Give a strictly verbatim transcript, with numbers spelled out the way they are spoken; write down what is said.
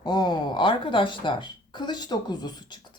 Oo arkadaşlar, kılıç dokuzlusu çıktı.